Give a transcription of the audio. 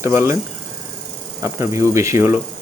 পারলেন, আপনার ভিউ বেশি হলো।